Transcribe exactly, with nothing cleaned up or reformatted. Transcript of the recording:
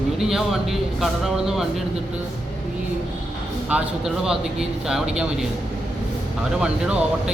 പിന്നീട് ഞാൻ വണ്ടി കടയുടെ അവിടെ നിന്ന് വണ്ടി എടുത്തിട്ട് ഈ ആശുപത്രിയുടെ ഭാഗത്തേക്ക് ചായ കുടിക്കാൻ വരികയായിരുന്നു. അവരെ വണ്ടിയുടെ ഓവർടേക്ക്.